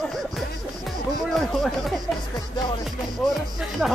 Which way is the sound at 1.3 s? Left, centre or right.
Centre.